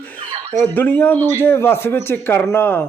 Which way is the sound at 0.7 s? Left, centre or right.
Left.